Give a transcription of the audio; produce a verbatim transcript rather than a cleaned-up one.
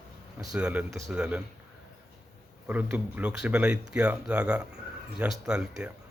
असं झालं आणि तसं झालं. परंतु लोकसभेला इतक्या जागा जास्त आल्या त्या.